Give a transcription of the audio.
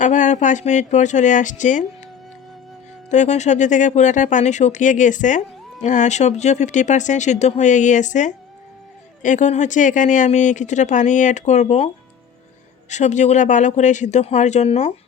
আবার 5 মিনিট পর চলে আসছি। তো এখন সবজি থেকে পুরাটা পানি শুকিয়ে গেছে, সবজিও 50% সিদ্ধ হয়ে গিয়েছে। এখন হচ্ছে এখানে আমি কিছুটা পানি অ্যাড করব সবজিগুলো ভালো করে সিদ্ধ হওয়ার জন্য।